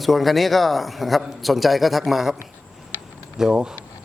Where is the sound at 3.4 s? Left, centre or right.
Centre.